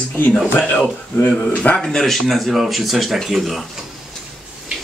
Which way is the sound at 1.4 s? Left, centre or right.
Left.